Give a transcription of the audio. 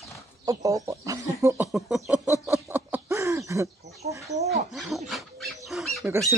Опа, опа. Мне кажется,